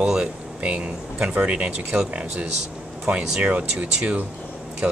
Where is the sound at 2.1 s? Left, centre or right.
Right.